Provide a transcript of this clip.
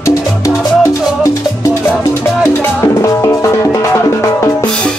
Pero sabroso, con la muchacha.